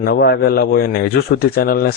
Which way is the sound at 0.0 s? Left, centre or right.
Left.